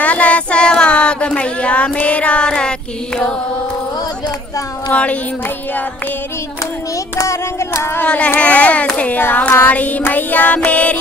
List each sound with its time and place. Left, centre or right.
0.0 s child singing: left
4.9 s speech: left
7.2 s music: left
8.4 s speech: left
9.1 s child singing: left